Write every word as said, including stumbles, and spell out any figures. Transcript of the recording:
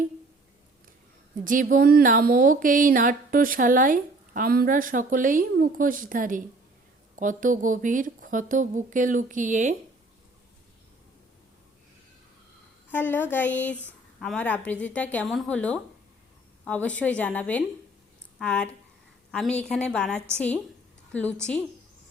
জীবন নামক এই নাট্যশালায় আমরা সকলেই মুখোশধারী, কত গভীর ক্ষত বুকে লুকিয়ে। হ্যালো গাইস, আমার আবৃত্তিটা কেমন হলো অবশ্যই জানাবেন। আর আমি এখানে বানাচ্ছি লুচি।